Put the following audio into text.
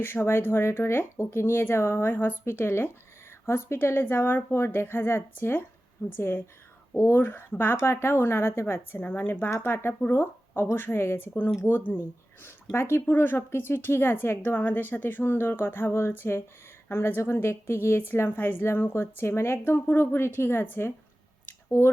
সবাই ধরে টরে ওকে নিয়ে যাওয়া হয় হসপিটালে। হসপিটালে যাওয়ার পর দেখা যাচ্ছে যে ওর বা পাটা ও নাড়াতে পারছে না, মানে বা পাটা পুরো অবশ হয়ে গেছে, কোনো বোধ নেই। বাকি পুরো সব কিছুই ঠিক আছে, একদম আমাদের সাথে সুন্দর কথা বলছে। আমরা যখন দেখতে গিয়েছিলাম ফাইজলামো করছে, মানে একদম পুরোপুরি ঠিক আছে। ওর।